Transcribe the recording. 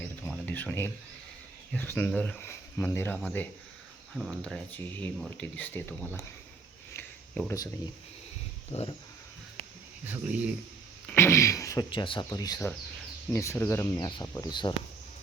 तुम्हाला दिसून येईल. या सुंदर मंदिरामध्ये हनुमंतरायाची ही मूर्ती दिसते तुम्हाला. एवढंच नाही तर ही सगळी स्वच्छ असा परिसर, निसर्गरम्य असा परिसर.